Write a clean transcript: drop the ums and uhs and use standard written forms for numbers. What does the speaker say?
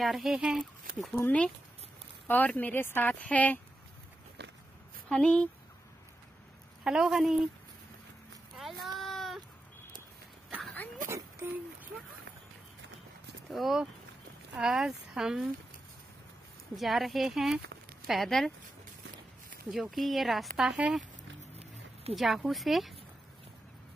जा रहे हैं घूमने और मेरे साथ है हनी। Hello Honey. Hello. तो आज हम जा रहे हैं पैदल, जो कि ये रास्ता है जाहू से।